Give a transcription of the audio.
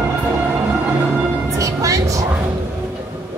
Ti Punch.